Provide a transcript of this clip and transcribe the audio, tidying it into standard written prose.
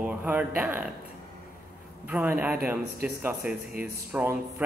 Her death. Bryan Adams discusses his strong